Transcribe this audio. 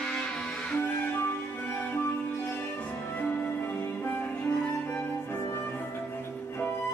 (no speech)